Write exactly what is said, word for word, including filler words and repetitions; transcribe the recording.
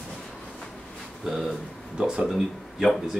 The dog suddenly yelped, is it?